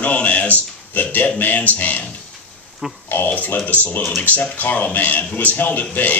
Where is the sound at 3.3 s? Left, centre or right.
Left.